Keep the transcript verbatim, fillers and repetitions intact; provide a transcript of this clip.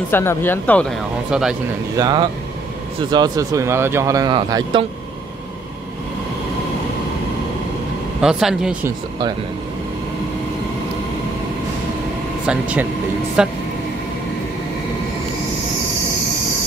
三的平安豆等红色带新人，然后四十二次处理马到电话灯号台东，然后三天行驶二两门，三千零三。